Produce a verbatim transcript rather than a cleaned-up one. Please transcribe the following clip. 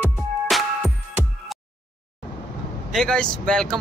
Hey guys, welcome.